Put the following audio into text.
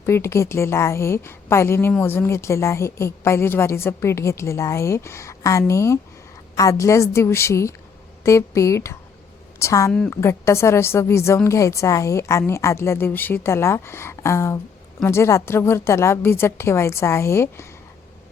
पीठ घेतलेलं आहे, पायलीने मोजून घेतलेलं आहे. एक पायली ज्वारीचं पीठ घेतलेलं आहे आणि आदल्याच दिवशी ते पीठ छान घट्टसर असं भिजवून घ्यायचं आहे आणि आदल्या दिवशी त्याला म्हणजे रात्रभर त्याला भिजत ठेवायचं आहे.